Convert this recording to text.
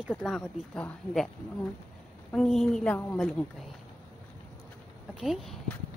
Ikot lang ako dito. Hindi. Manghihingi lang akong malunggay. Okay?